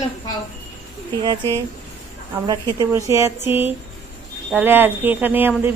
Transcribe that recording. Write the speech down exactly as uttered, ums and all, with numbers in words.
ঠিক আছে, আমরা খেতে বসে যাচ্ছি। তাহলে আজকে এখানে আমাদের।